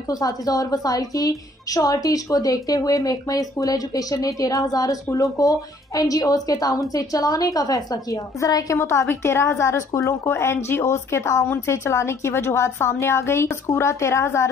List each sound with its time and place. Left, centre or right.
0.1 s a woman's voice: left
8.7 s a woman's voice: left